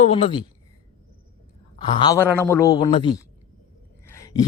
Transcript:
ఉన్నది, ఆవరణములో ఉన్నది.